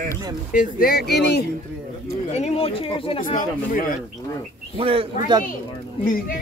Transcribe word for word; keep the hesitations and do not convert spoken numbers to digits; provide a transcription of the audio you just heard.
Is there any any more chairs in the house? Mu ne lu tax lii.